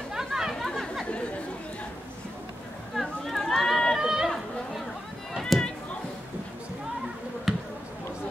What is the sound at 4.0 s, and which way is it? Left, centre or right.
Run, centre.